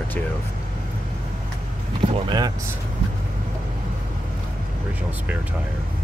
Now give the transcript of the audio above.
Floor mats, original spare tire.